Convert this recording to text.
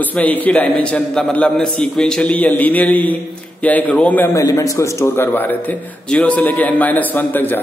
उसमें एक ही डायमेंशन था, मतलब हमने सीक्वेंशियली या लीनियरली या एक रो में हम एलिमेंट्स को स्टोर करवा रहे थे, 0 से लेके n-1 तक जा।